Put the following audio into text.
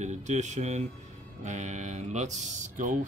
Edition, and let's go